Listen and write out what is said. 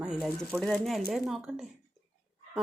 മൈലാഞ്ചിപ്പൊടി തന്നെയല്ലേ നോക്കണ്ടേ.